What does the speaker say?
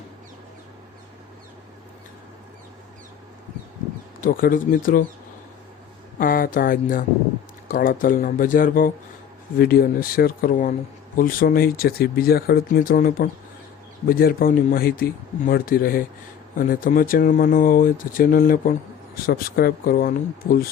તો ખેડૂત મિત્રો, આ હતા આજના કાળા તલના બજાર ભાવ. વિડીયોને શેર કરવાનું ભૂલશો નહીં, જેથી બીજા ખેડૂત મિત્રોને પણ બજાર ભાવની માહિતી મળતી રહે. અને તમે ચેનલમાં નવા હોય તો ચેનલને પણ સબસ્ક્રાઈબ કરવાનું ભૂલશો.